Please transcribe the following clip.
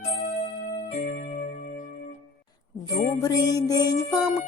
Добрий день вам,